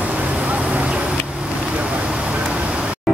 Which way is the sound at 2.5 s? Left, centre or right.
Centre.